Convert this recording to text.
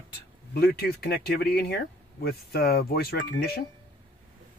Bluetooth connectivity in here with voice recognition.